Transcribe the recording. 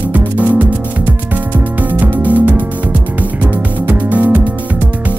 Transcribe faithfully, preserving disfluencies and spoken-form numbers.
(no speech)